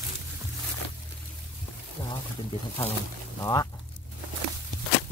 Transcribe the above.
Đó, cô chú anh chị thấy thân không? Đó.